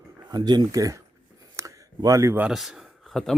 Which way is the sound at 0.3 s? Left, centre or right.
Centre.